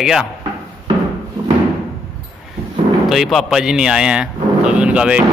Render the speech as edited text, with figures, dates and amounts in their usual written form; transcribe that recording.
क्या? तो ये पापा जी नहीं आए हैं, तो अभी उनका वेट।